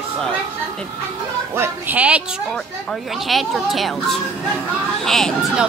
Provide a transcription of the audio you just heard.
Well, what, heads or are you in heads or tails? Heads. No,